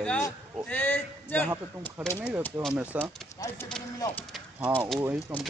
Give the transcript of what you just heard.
जहाँ पे तुम खड़े नहीं रहते हो हमेशा, हाँ, वो वही।